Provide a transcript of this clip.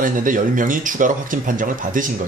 했는데 10명이 추가로 확진 판정을 받으신 거죠.